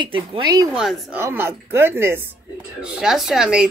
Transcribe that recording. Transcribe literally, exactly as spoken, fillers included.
The green ones. Oh my goodness. Shasha made.